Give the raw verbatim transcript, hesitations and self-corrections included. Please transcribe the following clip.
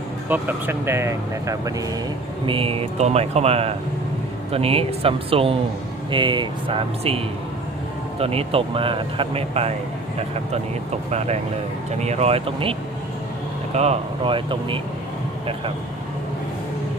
พบกับช่างแดงนะครับ วันนี้มีตัวใหม่เข้ามา ตัวนี้ Samsung เอ สามสี่ ตัวนี้ตกมาทัดไม่ไปนะครับ ตัวนี้ตกมาแรงเลย จะมีรอยตรงนี้ แล้วก็รอยตรงนี้นะครับ